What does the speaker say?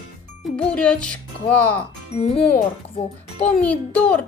Бурячка, моркву, помідор.